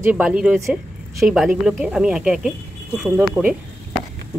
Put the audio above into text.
যে বালি রয়েছে সেই বালিগুলোকে আমি একে একে খুব সুন্দর করে।